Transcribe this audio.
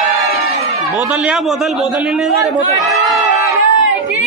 बोतल लिया, बोतल बोतल लेने जा रहे, बोतल।